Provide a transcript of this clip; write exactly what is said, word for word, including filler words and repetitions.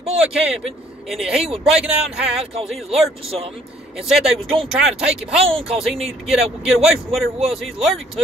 Boy camping, and that he was breaking out in hives because he was allergic to something, and said they was gonna try to take him home because he needed to get out, get away from whatever it was he's allergic to.